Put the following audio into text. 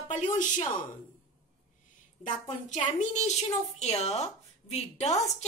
Pollution. The contamination of air with dust.